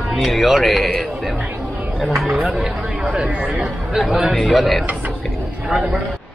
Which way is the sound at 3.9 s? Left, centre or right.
Centre.